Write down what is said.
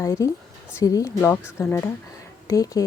ಇರಿ ಸಿರಿ vlogs Kannada. Take care.